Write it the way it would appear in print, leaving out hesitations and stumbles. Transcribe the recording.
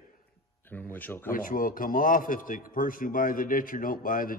And which will come off. Which will come off if the person who buys the ditcher don't buy the